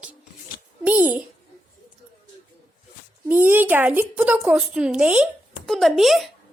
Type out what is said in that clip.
B. B'ye geldik. Bu da kostüm değil. Bu da bir.